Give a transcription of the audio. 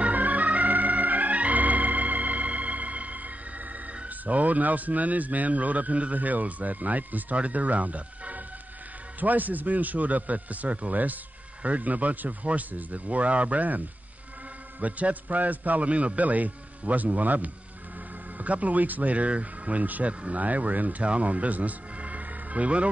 So Nelson and his men rode up into the hills that night and started their roundup. Twice his men showed up at the Circle S, herding a bunch of horses that wore our brand. But Chet's prize Palomino Billy wasn't one of them. A couple of weeks later, when Chet and I were in town on business, we went over.